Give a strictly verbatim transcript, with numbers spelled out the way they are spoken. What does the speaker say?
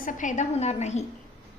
फायदा होणार नाही.